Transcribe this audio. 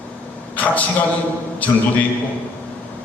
가치관이 전도되어 있고.